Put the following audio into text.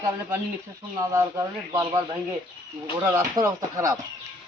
কারণে পানি নিষ্কাশন না দেওয়ার কারণে বারবার ভেঙে গোটা রাস্তার অবস্থা খারাপ।